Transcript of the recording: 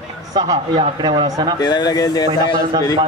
6 या आकड्यावर असताना 13वीला गेले. पहिला फलंदाज.